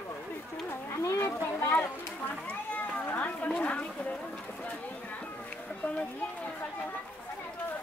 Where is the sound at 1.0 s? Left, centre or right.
Left.